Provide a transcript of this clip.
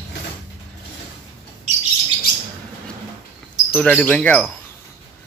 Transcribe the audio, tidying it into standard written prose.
Sudah di bengkel.